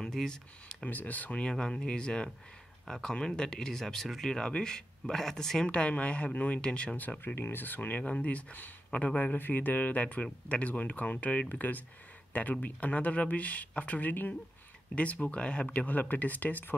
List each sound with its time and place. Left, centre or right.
0.0 s speech: centre
0.8 s speech: left
1.4 s speech: centre
5.7 s speech: left
7.0 s speech: left
7.3 s speech: left
8.0 s speech: left